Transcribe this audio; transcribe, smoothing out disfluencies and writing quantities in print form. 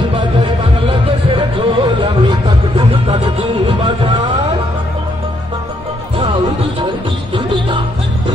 বাজাই বাংলাদেশের ঢোল আমি তাক ধুম তাক ধুম বাজাই।